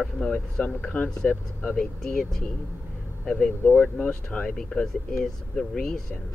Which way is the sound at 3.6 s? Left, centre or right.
Left.